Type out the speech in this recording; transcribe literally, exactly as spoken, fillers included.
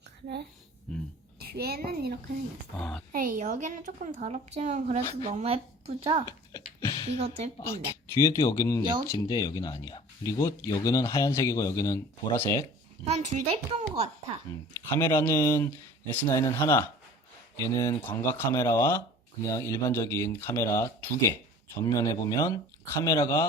그래. 음. 뒤에는 이렇게 생겼어. 아, 네, 여기는 조금 더럽지만 그래도 너무 예쁘죠? 이것도 예쁜데. 뒤에도 여기는 여기- 엣지인데 여기는 아니야. 그리고 여기는 하얀색이고 여기는 보라색. 난 둘 다 예쁜 것 같아. 음, 카메라는 에스나인은 하나, 얘는 광각 카메라와 그냥 일반적인 카메라 두 개. 전면에 보면 카메라가